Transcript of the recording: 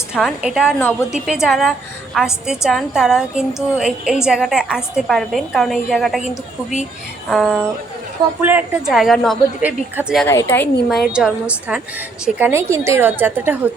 স্থান। এটা নবদ্বীপে যারা আসতে চান তারা কিন্তু এই জায়গাটায় আসতে পারবেন, কারণ এই জায়গাটা কিন্তু খুবই পপুলার একটা জায়গা। নবদ্বীপের বিখ্যাত জায়গা এটাই, নিমাইয়ের জন্মস্থান। সেখানেই কিন্তু এই রথযাত্রাটা হচ্ছে।